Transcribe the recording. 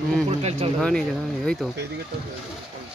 ধরে নিয়েছে, ধরে নিয়েছে, ওই তো।